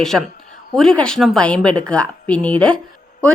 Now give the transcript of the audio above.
ശേഷം ഒരു കഷ്ണം വയമ്പെടുക്കുക. പിന്നീട് ഒരു